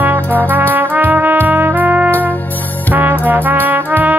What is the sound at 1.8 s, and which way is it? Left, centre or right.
Trumpet, right.